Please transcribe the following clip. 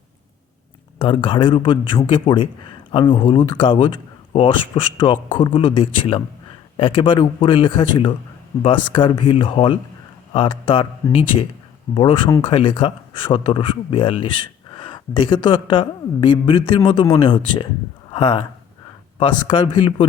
তার ঘাড়ের উপর ঝুঁকে পড়ে আমি হলুদ কাগজ ও অস্পষ্ট অক্ষরগুলো দেখছিলাম। একেবারে উপরে লেখা ছিল বাস্কারভিল হল, আর তার নিচে বড় সংখ্যায় লেখা 1742। দেখে তো একটা বিবৃতির মতো মনে হচ্ছে। হ্যাঁ, বাস্কারভিল।